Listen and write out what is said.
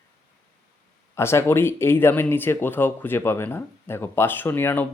আশা করি এই দামের নিচে কোথাও খুঁজে পাবে না। দেখো, 599।